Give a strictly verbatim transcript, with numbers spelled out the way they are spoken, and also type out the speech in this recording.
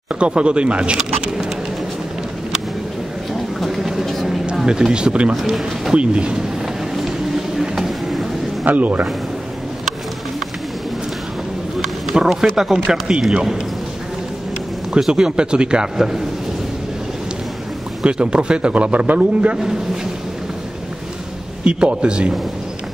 Sarcofago dei Magi. Avete visto prima? Quindi, allora, profeta con cartiglio. Questo qui è un pezzo di carta. Questo è un profeta con la barba lunga. Ipotesi.